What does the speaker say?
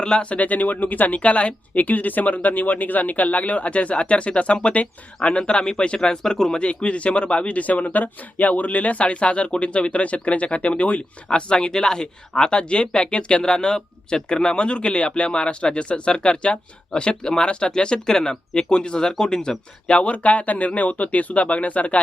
सध्याच्या निवडणुकीचा निकाल आहे. 21 डिसेंबर नंतर निवडणुकीचा निकाल लागल्यावर आचारसंहिता संपते आणि नंतर आम्ही पैसे ट्रान्सफर करू. म्हणजे 21 डिसेंबर, 22 डिसेंबर नंतर या उरलेल्या 6,500 कोटींचं वितरण शेतकऱ्यांच्या खात्यामध्ये होईल असं सांगितलेलं आहे. आता जे पॅकेज केंद्रानं शेतकऱ्यांना मंजूर केले आपल्या महाराष्ट्र राज्य सरकारच्या महाराष्ट्रातल्या शेतकऱ्यांना 29,000 कोटींचं, त्यावर काय आता निर्णय होतो ते सुद्धा बघण्यासारखं आहे.